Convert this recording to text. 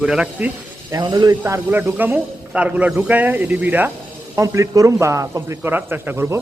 করে রাখছি। এখন হলো এই তারগুলা ঢুকামু, তারগুলা ঢুকায় এই ডিবিটা কমপ্লিট করুম বা কমপ্লিট করার চেষ্টা করব।